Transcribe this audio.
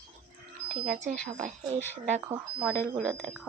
ঠিক আছে সবাই, এই দেখো মডেলগুলো দেখো।